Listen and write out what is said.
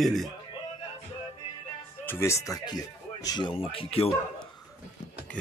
Deixa eu ver se tá aqui. Tinha um aqui que eu...